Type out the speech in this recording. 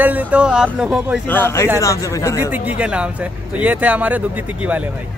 तो आप लोगों को इसी नाम से दुग्गी तिग्गी के नाम से। तो ये थे हमारे दुग्गी तिग्गी वाले भाई।